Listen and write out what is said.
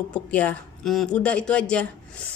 Kerupuk ya. Udah itu aja.